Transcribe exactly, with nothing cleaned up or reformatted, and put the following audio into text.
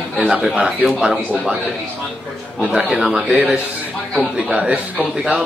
En la preparación para un combate. Mientras que en amateur es complicado, es complicado.